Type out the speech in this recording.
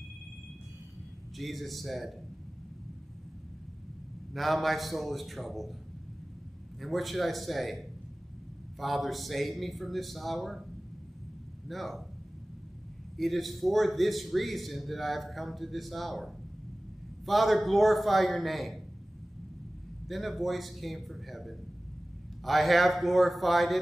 Jesus said, "Now my soul is troubled. And what should I say? Father, save me from this hour? No. It is for this reason that I have come to this hour. Father, glorify your name." Then a voice came from heaven, "I have glorified it.